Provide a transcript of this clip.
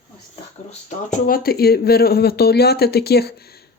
Ось так розтачувати і виготовляти таких.